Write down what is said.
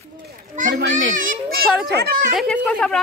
छाड़ो छाड़ो, देखिए इसको सब।